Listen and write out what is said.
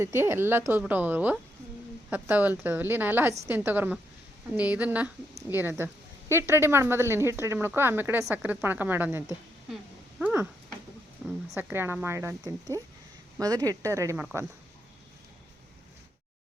ಐತಿ ಎಲ್ಲ ತೋದ್ಬಿಟ್ಟವು ಅವು, ಹತ್ತವಲ್ತವಲ್ಲಿ. ನಾ ಎಲ್ಲ ಹಚ್ತೀನಿ ತಗೋರಮ್ಮ. ನೀ ಇದನ್ನು ಏನದು ಹಿಟ್ಟು ರೆಡಿ ಮಾಡಿ ಮೊದಲು. ನೀನು ಹಿಟ್ಟು ರೆಡಿ ಮಾಡ್ಕೊ, ಆಮೇಲೆ ಕಡೆ ಸಕ್ಕರೆ ಪಾನಕ ಮಾಡೋಂದಂತೆ. ಹಾಂ, ಸಕ್ಕರೆ ಹಣ ಮಾಡು ಅಂತಿಂತಿ. ಮೊದಲು ಹಿಟ್ಟು ರೆಡಿ ಮಾಡ್ಕೊಂಡು.